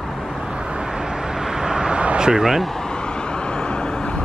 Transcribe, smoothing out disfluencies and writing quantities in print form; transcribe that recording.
Should we run?